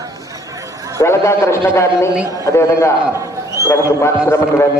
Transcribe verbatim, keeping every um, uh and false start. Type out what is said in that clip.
వెలగా కృష్ణ గారిని, అదేవిధంగా ప్రముఖ పారిశ్రామికవేత్త.